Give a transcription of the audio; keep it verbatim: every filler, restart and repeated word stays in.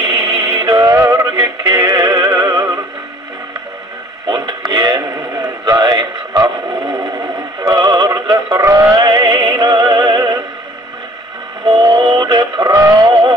Wiedergekehrt. Und jenseits am Ufer des Rheines, wo der Traum